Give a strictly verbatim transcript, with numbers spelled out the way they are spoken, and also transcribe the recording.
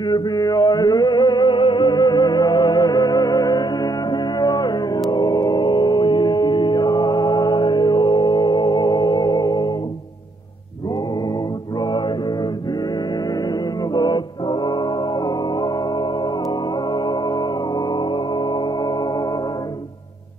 Yippee-yi-yay, yippee-yi-yo, yippee-yi-yo. Ghost Riders in the sky.